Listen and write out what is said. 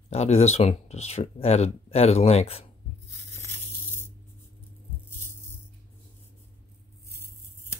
I'll do this one just for added length.